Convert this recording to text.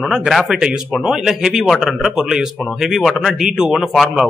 கிராஃபைட்டை use பண்ணுவோம், இல்ல heavy வாட்டர்ன்ற பொருளை யூஸ் பண்ணுவோம். Heavy வாட்டர்னா D2O formula.